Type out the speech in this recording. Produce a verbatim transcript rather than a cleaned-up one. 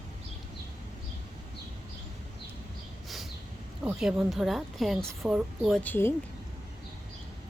ওকে বন্ধুরা, thanks for watching.